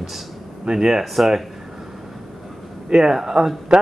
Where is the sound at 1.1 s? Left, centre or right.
Centre.